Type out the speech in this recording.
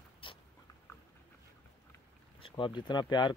इसको आप जितना प्यार।